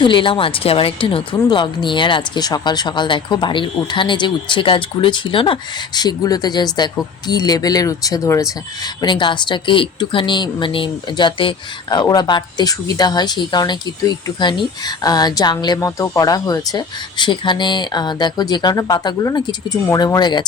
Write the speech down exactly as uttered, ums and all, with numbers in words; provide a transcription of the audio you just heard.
চলে এলাম আজকে আবার একটা নতুন ব্লগ নিয়ে। আর আজকে সকাল সকাল দেখো বাড়ির উঠানে যে উচ্ছে গাছগুলো ছিল না, সেগুলোতে জাস্ট দেখো কি লেভেলের উচ্ছে ধরেছে। মানে গাছটাকে একটুখানি মানে যাতে ওরা বাড়তে সুবিধা হয় সেই কারণে কিন্তু একটুখানি জাংলে মতো করা হয়েছে। সেখানে দেখো যে কারণে পাতাগুলো না কিছু কিছু মরে মরে গেছে।